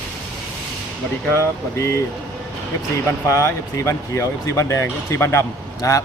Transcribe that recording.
สวัสดีครับสวัสดี FC บ้านฟ้า FC บ้านเขียว FC บ้านแดง FC บ้านดำนะฮะ.